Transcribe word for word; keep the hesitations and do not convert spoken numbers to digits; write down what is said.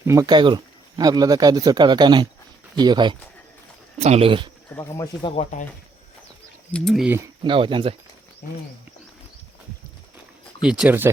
मग काय करू आपलं तर काय दुसरं काढा काय नाही. ही एक आहे चांगलं घर. तर बघा, म्हशीचा गोठा आहे. ही गावातल्यांचं आहे. हम्म. ही चर्च आहे.